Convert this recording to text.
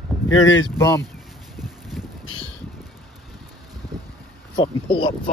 Here it is, bum. Fucking pull up.